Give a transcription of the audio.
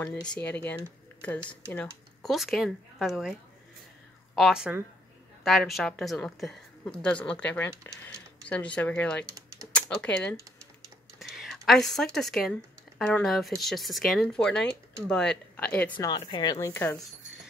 Wanted to see it again, because, you know, cool skin, by the way. Awesome. The item shop doesn't look different. So I'm just over here like, okay then. I select a skin. I don't know if it's just a skin in Fortnite, but it's not apparently, because